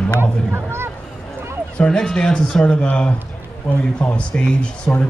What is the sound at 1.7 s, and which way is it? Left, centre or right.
Speech, centre.